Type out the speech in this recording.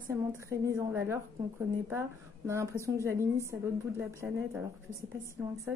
Forcément très mise en valeur, qu'on ne connaît pas. On a l'impression que Jaligny, c'est à l'autre bout de la planète, alors que c'est pas si loin que ça.